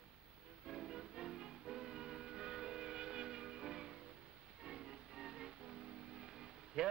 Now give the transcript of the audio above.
Here